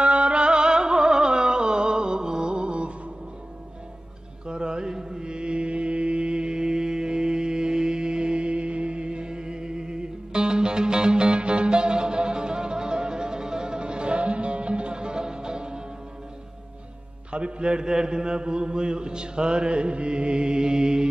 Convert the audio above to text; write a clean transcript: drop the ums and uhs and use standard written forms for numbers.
Of karayı. Tabipler derdime bulmuyor çare.